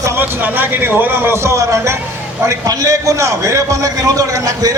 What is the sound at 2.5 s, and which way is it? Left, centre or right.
A man's voice, right.